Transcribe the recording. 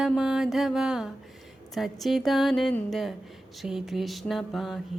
മാധവ സച്ചിദാനന്ദ ശ്രീകൃഷ്ണ പാഹി.